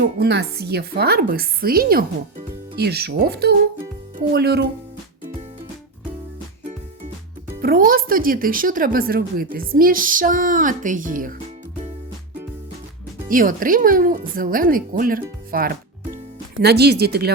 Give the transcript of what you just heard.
У нас є фарби синього і жовтого кольору. Просто, діти, що треба зробити? Змішати їх. І отримаємо зелений колір фарб. Надіюсь, діти, для